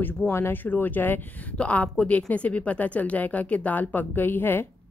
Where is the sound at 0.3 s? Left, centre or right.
Left.